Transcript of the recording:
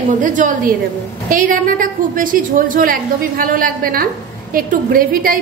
এর মধ্যে জল দিয়ে দেব। এই রান্নাটা খুব বেশি ঝোল ঝোল একদমই ভালো লাগবে না, একটু গ্রেভিটাই।